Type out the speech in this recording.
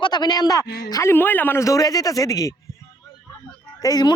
কথা কই না, এন্দা খালি মহিলা মানুষ দৌড়ে যাইতেছে এদিকে। এই।